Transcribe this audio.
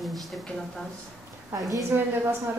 Иштеп келатабыз. Кийиз менен эле кыласыңарбы?